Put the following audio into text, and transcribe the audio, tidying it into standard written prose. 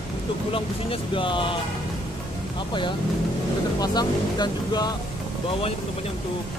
Untuk tulang besinya sudah apa ya, sudah terpasang, dan juga bawahnya teman-teman untuk